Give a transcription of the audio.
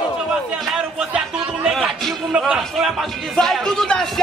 Eu acelero, você é tudo negativo, meu coração é abaixo de zero. Vai tudo dar certo.